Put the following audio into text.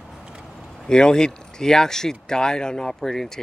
You know, he actually died on operating table.